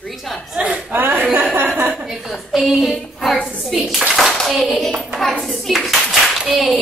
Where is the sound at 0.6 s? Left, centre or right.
Right.